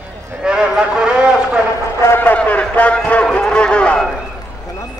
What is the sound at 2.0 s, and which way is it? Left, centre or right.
A man's voice, left.